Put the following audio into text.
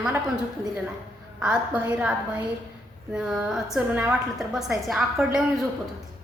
मला पण झोपून दिलं नाही. आत बाहेर आत बाहेर, चलू नाही वाटलं तर बसायचे, आकडल्यावर झोपत होती.